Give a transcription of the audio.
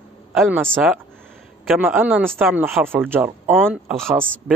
المساء. كما أننا نستعمل حرف الجر on الخاص.